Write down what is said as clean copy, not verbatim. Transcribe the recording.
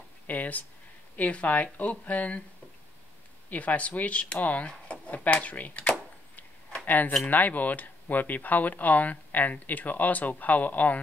is if I switch on the battery, and the NyBoard will be powered on, and it will also power on